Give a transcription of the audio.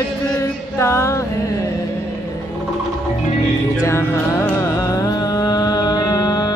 लगता है कि जहां।